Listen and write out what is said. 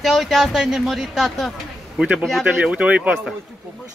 Ia uite, asta e nemăritată. Uite pe butelie, uite o iei pe asta.